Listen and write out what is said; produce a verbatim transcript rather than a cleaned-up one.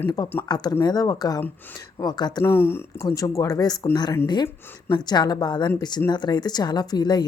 పాపం అతని మీద ఒక ఒక అతను కొంచెం గొడవ వేసుకున్నారండి. నాకు చాలా బాధ అనిపించింది. అతను అయితే చాలా ఫీల్ అయ్యారు.